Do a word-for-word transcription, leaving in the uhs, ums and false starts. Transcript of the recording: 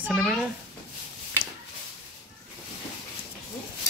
Centimeter.